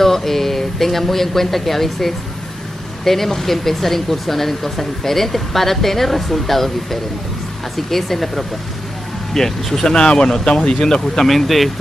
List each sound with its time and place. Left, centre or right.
0.0 s speech: centre
9.8 s speech: left
11.2 s speech: centre